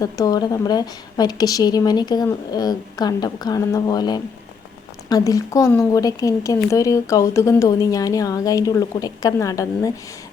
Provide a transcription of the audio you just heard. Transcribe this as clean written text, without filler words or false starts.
ത്തോടെ നമ്മുടെ വരിക്കശ്ശേരി മനയൊക്കെ കാണുന്ന പോലെ അതിൽക്കും ഒന്നും കൂടെയൊക്കെ എനിക്ക് എന്തോ ഒരു കൗതുകം തോന്നി. ഞാൻ ആകെ അതിന്റെ ഉള്ളിൽ കൂടെയൊക്കെ നടന്ന്.